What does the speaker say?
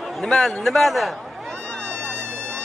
Nimani? Nimani?